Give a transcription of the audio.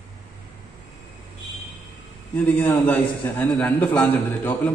ഇനി ഇരിക്കുന്നതാണ് എന്താ ഈ സെക്ഷൻ. അതിന് രണ്ട് ഫ്ലാഞ്ച് ഉണ്ട്, ടോപ്പിലും.